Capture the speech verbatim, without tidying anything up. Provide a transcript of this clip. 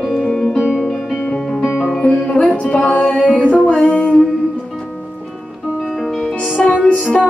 And whipped by the wind, sandstorm.